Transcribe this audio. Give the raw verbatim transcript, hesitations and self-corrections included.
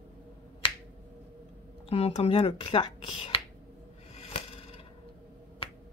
On entend bien le clac.